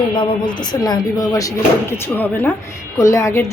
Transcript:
বাবা বলতেছে না, বিবাহবার্ষিকীর দিন কিছু হবে না, করলে আগের।